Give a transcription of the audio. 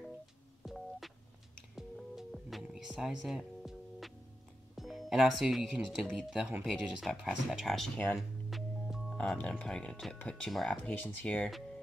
And then resize it. And also you can delete the home page just by pressing that trash can. Then I'm probably going to put two more applications here.